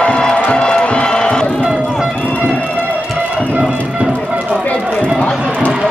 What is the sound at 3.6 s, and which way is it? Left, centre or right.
Music, centre.